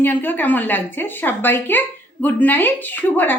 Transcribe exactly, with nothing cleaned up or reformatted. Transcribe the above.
তিনজনকেও কেমন লাগছে। সবাইকে গুড নাইট, শুভরাত্রি।